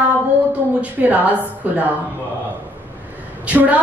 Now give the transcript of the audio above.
वो तो मुझ पे राज खुला। छुड़ा।